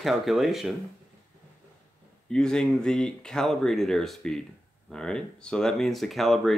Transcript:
Calculation using the calibrated airspeed. All right, so that means the calibrated